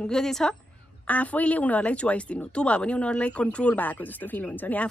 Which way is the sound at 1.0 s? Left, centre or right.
Left.